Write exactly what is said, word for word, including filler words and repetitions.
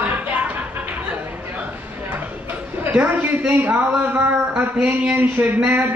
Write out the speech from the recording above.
Don't you think all of our opinions should matter?